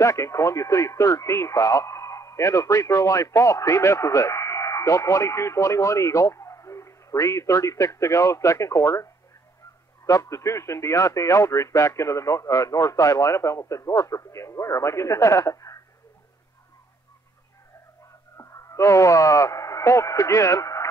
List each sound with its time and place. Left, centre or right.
0.0 s speech: left
18.4 s speech: left